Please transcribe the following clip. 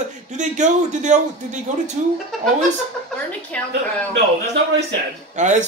Do they go? Do they go to 2 always? Learn to count, Kyle. No, that's not what I said.